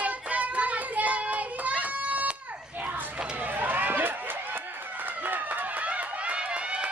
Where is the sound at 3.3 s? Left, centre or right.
Right.